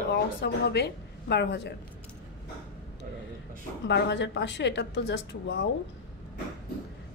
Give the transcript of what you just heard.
Awesome হবে। 12,000, 12,500। এটা তো জাস্ট ওয়াও।